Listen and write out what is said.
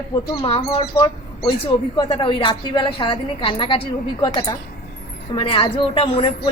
প্রথম মা হওয়ার পর ওই যে অভিজ্ঞতাটা, ওই রাত্রিবেলা সারাদিনে কান্নাকাটির অভিজ্ঞতাটা, মানে আজও ওটা মনে পড়লে।